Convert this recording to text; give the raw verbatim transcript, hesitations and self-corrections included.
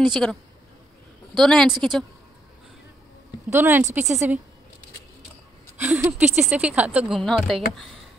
नीचे करो, दोनों हैंड से खींचो, दोनों हैंड से, पीछे से भी। पीछे से भी हाथ तो घूमना होता है क्या?